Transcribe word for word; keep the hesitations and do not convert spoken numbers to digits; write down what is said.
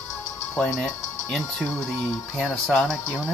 Playing it into the Panasonic unit.